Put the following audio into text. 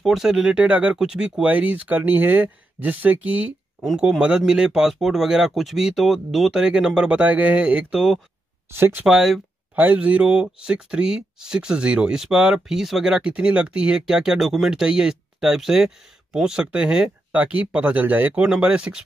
Passport से related अगर कुछ भी क्वायरीज करनी है जिससे कि उनको मदद मिले, पासपोर्ट वगैरह कुछ भी, तो दो तरह के नंबर बताए गए हैं। एक तो 65506360, इस पर फीस वगैरह कितनी लगती है, क्या क्या डॉक्यूमेंट चाहिए, इस टाइप से पूछ सकते हैं ताकि पता चल जाए। एक और नंबर है 6।